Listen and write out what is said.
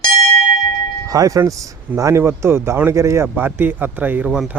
Hi friends, ನಾನಿವತ್ತು ದಾವಣಗೆರೆಯ ಬಾತಿ ಹತ್ರ ಇರುವಂತಹ.